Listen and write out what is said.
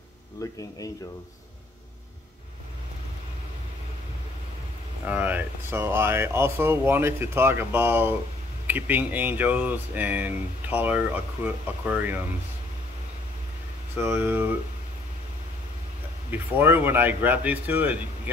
looking angels. Alright, so I also wanted to talk about keeping angels in taller aquariums. So before, when I grabbed these two, as you